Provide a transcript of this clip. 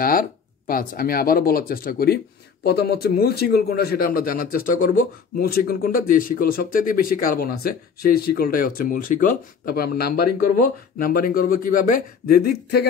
4, 5। আমি আবারও বলার চেষ্টা করি। প্রথম হচ্ছে মূল শিকল কোনটা সেটা আমরা জানার চেষ্টা করব। মূল শিকল কোনটা? যে শিকল সবচাইতে বেশি কার্বন আছে সেই শিকলটাই হচ্ছে মূল শিকল। তারপর আমরা নাম্বারিং করব। নাম্বারিং করব কিভাবে? যেদিক থেকে